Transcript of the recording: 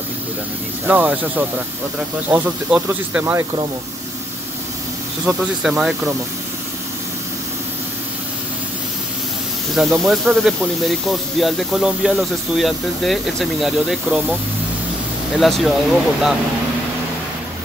Pintura anodizada. No, esa es otra. Otra cosa. Otro sistema de cromo. Eso es otro sistema de cromo. Dando muestras desde Poliméricos Vial de Colombia, los estudiantes del Seminario de Cromo en la ciudad de Bogotá.